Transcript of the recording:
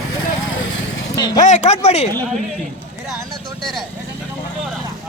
ஏய் காட்பாடி. கள்ளக்குறிச்சி.